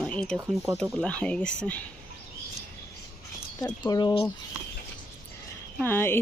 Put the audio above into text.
এই দেখুন কতগুলা হয়ে গেছে। তারপরও।